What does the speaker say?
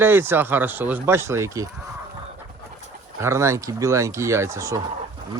Яйця хорошо, ви ж бачили, які гарненькі біленькі яйця, що.